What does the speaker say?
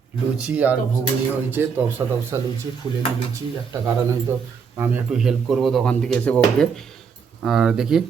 লুচি আর ঘুগনি হয়েছে, তপসা তপসা লুচি, ফুলেনি লুচি। একটা কারণ হয়তো আমি একটু হেল্প করবো দোকান থেকে এসে বউকে। আর দেখি।